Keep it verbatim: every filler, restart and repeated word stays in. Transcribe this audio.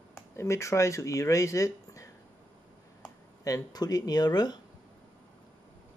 Let me try to erase it and put it nearer.